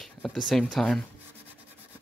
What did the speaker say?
At the same time.